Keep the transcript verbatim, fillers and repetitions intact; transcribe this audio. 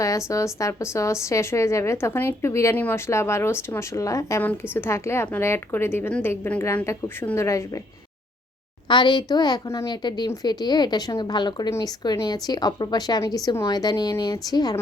Soya sauce, তারপর sauce শেষ হয়ে যাবে, তখন একটু বিরিয়ানি মশলা বা রোস্ট মশলা এমন কিছু থাকলে আপনারা অ্যাড করে দিবেন, দেখবেন গ্রানটা খুব সুন্দর আসবে। আর এই তো এখন আমি একটা ডিম ফেটিয়ে এটার সঙ্গে ভালো করে মিক্স করে নিয়েছি। অপর পাশে আমি কিছু ময়দা নিয়ে নিয়েছি, আর